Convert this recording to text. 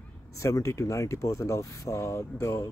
70 to 90% of the